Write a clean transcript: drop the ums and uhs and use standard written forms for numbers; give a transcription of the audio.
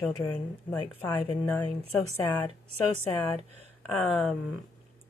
Children, like 5 and 9. So sad, so sad.